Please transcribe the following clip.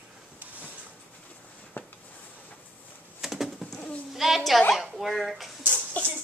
That doesn't work.